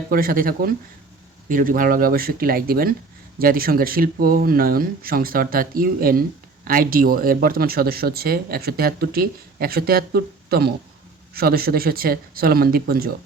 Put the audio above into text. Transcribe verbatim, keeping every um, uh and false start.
করে সাথে থাকুন। ভিডিওটি ভালো লাগলে অবশ্যই একটি লাইক দিবেন। জাতিসংঘের শিল্প উন্নয়ন সংস্থা অর্থাৎ ইউএনআইডিও এর বর্তমান সদস্য হচ্ছে একশো তেহাত্তরটি। একশো তেহাত্তরতম সদস্য দেশ হচ্ছে সলোমন দ্বীপপুঞ্জ।